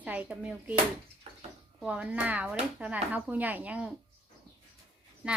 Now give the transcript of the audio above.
ใส่กับมิวกี้ เพราะว่ามันหนาวเด้ขนาดเฮาผู้ใหญ่ยัง หน